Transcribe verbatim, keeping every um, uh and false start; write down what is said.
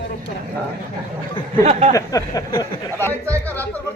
आता का रात्रभर?